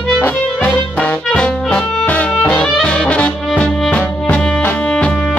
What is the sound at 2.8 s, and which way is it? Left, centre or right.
Brass instrument, centre.